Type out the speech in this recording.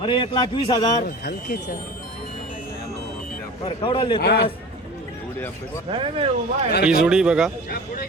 अरे 1,20,000. बरं, केवढा लेतो? ही जोडी बघा.